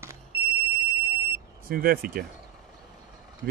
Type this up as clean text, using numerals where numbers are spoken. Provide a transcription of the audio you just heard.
Συνδέθηκε.